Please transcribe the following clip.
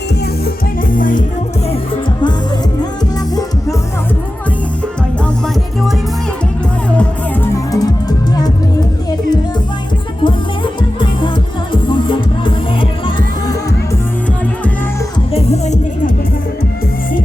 ไปไหนไปด้วยจะพาขึ้นทางและขึ้นเขาลงห้วยก็ยอมไปด้วยไม่เคยกลัวด้วย อยากมีติดมือไว้สักคนแม้ถ้าใครทำหล่นคงจะเราแน่ละ ก็ดูแลด้วยคืนนี้ขอบคุณค่ะ